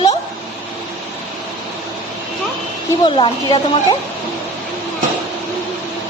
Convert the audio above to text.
কি বললো আন্টিরা তোমাকে?